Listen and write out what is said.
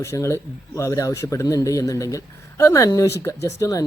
ആവശ്യങ്ങൾ അവരാവശ്യപ്പെടുന്നുണ്ട് എന്നുണ്ടെങ്കിൽ അതൊന്ന് അന്വേഷിക്കുക, ജസ്റ്റ് ഒന്ന്.